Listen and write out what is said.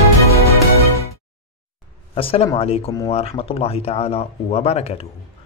السلام عليكم ورحمة الله تعالى وبركاته.